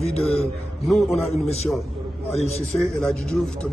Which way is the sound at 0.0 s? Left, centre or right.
Centre.